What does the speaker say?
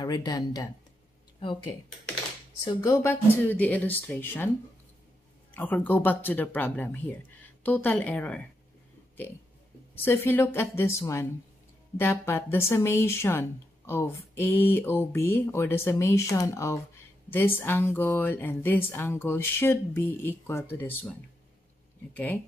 Redundant. Okay, so go back to the illustration, or go back to the problem here. Total error. Okay, so if you look at this one, dapat the summation of AOB, or the summation of this angle and this angle, should be equal to this one. Okay?